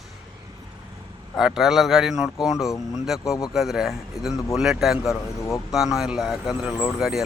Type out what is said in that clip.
ಆ ಟ್ರೈಲರ್ ಗಾಡಿ ನೋಡಿಕೊಂಡು ಮುಂದಕ್ಕೆ ಹೋಗ್ಬೇಕಾದ್ರೆ ಇದೊಂದು ಬುಲೆಟ್ ಟ್ಯಾಂಕರು. ಇದು ಹೋಗ್ತಾನೋ ಇಲ್ಲ, ಯಾಕಂದರೆ ಲೋಡ್ ಗಾಡಿ.